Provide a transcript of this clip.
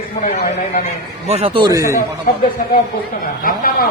মনে হয় নাই, মানে মশা তো রে। শব্দের সাথে অভ্যস্ত না।